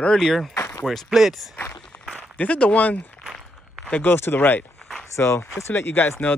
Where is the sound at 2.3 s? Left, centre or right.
Left.